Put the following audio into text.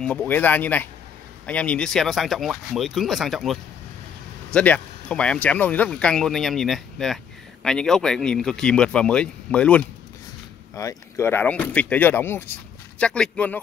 Một bộ ghế da như này, anh em nhìn chiếc xe nó sang trọng không ạ? Mới cứng và sang trọng luôn, rất đẹp, không phải em chém đâu, rất là căng luôn anh em nhìn này. Đây này, ngay những cái ốc này cũng nhìn cực kỳ mượt và mới mới luôn. Đấy, cửa đã đóng phịch tới giờ đóng chắc lịch luôn, nó.